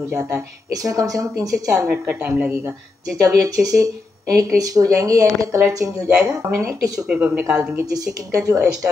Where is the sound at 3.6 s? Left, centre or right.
Right.